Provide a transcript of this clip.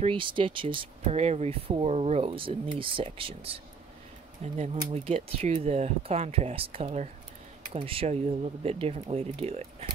3 stitches per every 4 rows in these sections. And then when we get through the contrast color, I'm going to show you a little bit different way to do it.